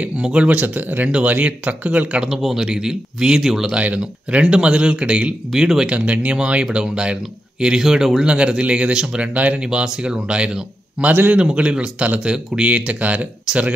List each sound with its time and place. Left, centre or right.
0.0 s speech: centre
2.2 s speech: centre
3.7 s speech: centre
9.3 s speech: right
9.6 s speech: centre
11.1 s a man's voice: right
11.5 s speech: centre